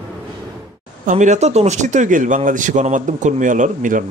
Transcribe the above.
আমিরাতত অনুষ্ঠিত অই গেল বাংলাদেশি গণমাধ্যম কর্মী অলর মিলন।